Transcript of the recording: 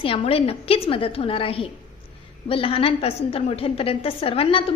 यामुळे नक्कीच मदत होणार आहे व लहानांपासून तर मोठ्यांपर्यंत सर्वांना.